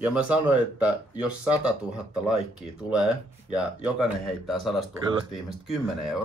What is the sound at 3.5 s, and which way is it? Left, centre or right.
Speech, centre.